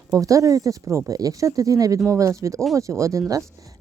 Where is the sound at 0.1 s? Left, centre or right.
Right.